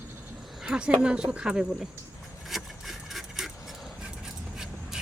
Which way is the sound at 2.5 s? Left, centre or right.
Centre.